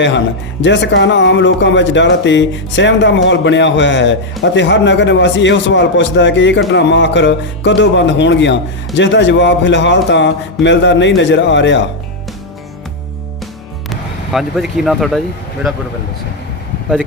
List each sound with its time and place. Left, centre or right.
0.6 s speech: left
13.9 s speech: centre